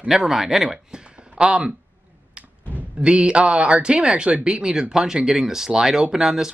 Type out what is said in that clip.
Never mind. Anyway, our team actually beat me to the punch in getting the slide open on this